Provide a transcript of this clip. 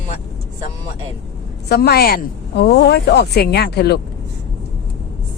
Summer End. Summer End โอ้ย คือออกเสียงยากแท้ลูก.